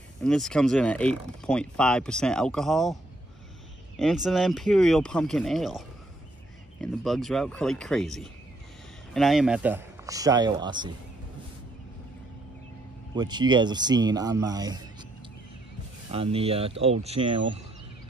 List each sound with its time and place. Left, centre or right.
0.2 s speech: centre
13.1 s speech: centre
16.1 s speech: centre